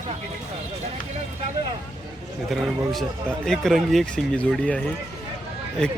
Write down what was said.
मित्रांनो, बघू शकता, एक रंगी एक शिंगी जोडी आहे. एक.